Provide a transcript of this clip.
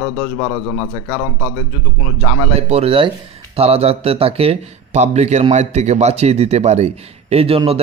10-12 জন আছে, কারণ তাদের যদি কোনো ঝামেলায় পড়ে যায় তারা যাতে তাকে পাবলিকের মায়ের থেকে বাঁচিয়ে দিতে পারে, এই জন্য।